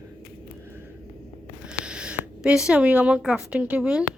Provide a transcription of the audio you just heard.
পেয়েছি আমি আমার ক্রাফটিং টেবিল।